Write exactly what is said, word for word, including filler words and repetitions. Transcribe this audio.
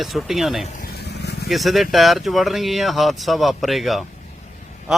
سٹیاں نیں، کسے دے ٹائر چ وڑن گیاں، حادثہ واپرے گا۔